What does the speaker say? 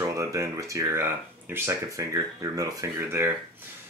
The bend with your second finger, your middle finger there.